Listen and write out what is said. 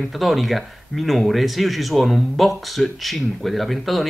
Pentatonica minore, se io ci suono un box 5 della pentatonica